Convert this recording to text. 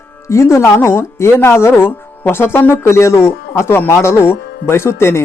ಇಂದು ನಾನು ಏನಾದರೂ ಹೊಸತನ್ನು ಕಲಿಯಲು ಅಥವಾ ಮಾಡಲು ಬಯಸುತ್ತೇನೆ.